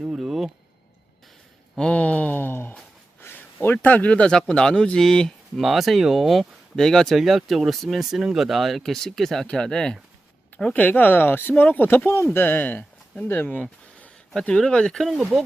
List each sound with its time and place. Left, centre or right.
0.2 s a sound: centre
1.8 s a sound: left
4.4 s speech: centre
5.5 s speech: centre
6.7 s speech: centre
10.8 s speech: left
14.5 s speech: centre
15.0 s speech: centre